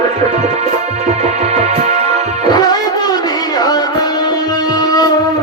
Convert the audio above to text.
সেই দুনিয়া।